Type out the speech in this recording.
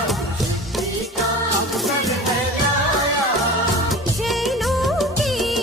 जैनों की।